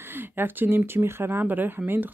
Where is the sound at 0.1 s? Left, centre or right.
Right.